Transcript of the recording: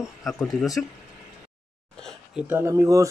A continuación. ¿Qué tal, amigos?